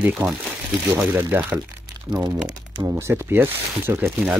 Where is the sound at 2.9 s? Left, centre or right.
Right.